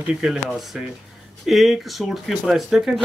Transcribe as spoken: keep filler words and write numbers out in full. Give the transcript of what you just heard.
के लिहाज से एक सूट की प्राइस देखें।